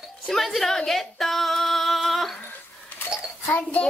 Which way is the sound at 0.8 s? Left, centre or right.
Centre.